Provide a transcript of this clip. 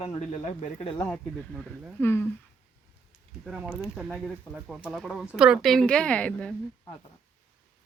ನೋಡಿ, ಇಲ್ಲೆಲ್ಲ ಬೇರೆ ಕಡೆ ಎಲ್ಲ ಹಾಕಿದ್ದೈತೆ ನೋಡ್ರಿ ಇಲ್ಲ. ಈ ಥರ ಮಾಡೋದ್ರಿಂದ ಚೆನ್ನಾಗಿದೆ ಫಲ ಕೂಡ ಒಂದು ಸ್ವಲ್ಪ. ಪ್ರೋಟೀನ್ಗೆ ಇದು. ಆ ಥರ.